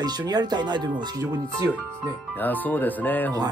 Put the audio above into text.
一緒にやりたいなというのが非常に強いですね。いや、そうですね、本。